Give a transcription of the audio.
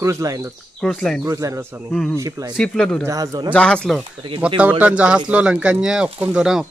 Cruise line. Cruise line. Cruise line-ot asu ami. Ship line. Ship lo dudak. Jahaz lo na? Jahaz lo. Botta bottan jahaz lo léngkanyé, okkom dodang,